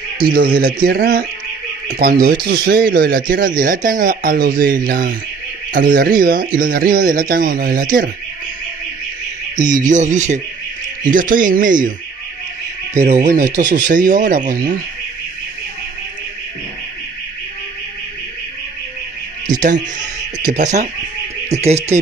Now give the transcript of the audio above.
Y los de la tierra, cuando esto sucede, los de la tierra delatan a los de arriba, y los de arriba delatan a los de la tierra. Y Dios dice, yo estoy en medio. Pero bueno, esto sucedió ahora, pues, ¿no? Y están, ¿qué pasa? Que este